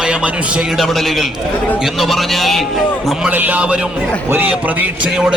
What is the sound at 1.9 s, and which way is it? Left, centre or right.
Speech, centre.